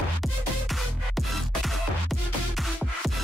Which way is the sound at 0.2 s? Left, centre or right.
Centre.